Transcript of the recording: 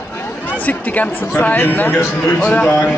Ich zick die ganze Zeit, ne? Oder?